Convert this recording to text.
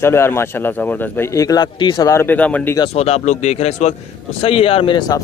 चलो यार माशाल्लाह ज़बरदस्त भाई, 1,30,000 रुपये का मंडी का सौदा आप लोग देख रहे हैं इस वक्त, तो सही है यार मेरे हिसाब।